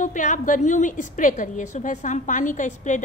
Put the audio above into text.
पे आप गर्मियों में स्प्रे करिए, सुबह शाम पानी का स्प्रे।